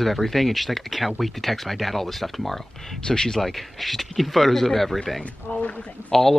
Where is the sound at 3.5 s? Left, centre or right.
Centre.